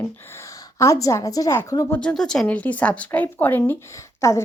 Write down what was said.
আর যারা যারা এখনও পর্যন্ত চ্যানেলটি সাবস্ক্রাইব করেননি তাদের